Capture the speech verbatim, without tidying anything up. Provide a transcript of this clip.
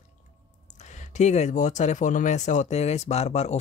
ठीक है, बहुत सारे फ़ोनों में ऐसे होते हैं गाइस, बार बार ऑफ।